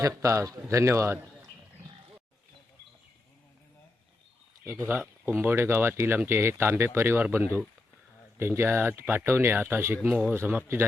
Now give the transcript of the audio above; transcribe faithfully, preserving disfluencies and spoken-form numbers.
शकता. धन्यवाद. हे बघा, कुंभवडे गावातील आमचे हे तांबे परिवार बंधू, त्यांच्या पाठवणे आता शिगमो समाप्ती झाली.